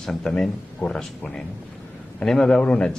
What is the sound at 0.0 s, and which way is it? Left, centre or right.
Speech, centre.